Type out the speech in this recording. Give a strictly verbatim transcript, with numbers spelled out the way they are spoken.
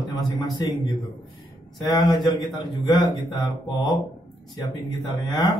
Masing-masing gitu. Saya ngajar gitar juga, gitar pop, siapin gitarnya.